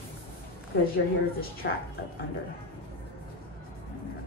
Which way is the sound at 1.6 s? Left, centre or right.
Left.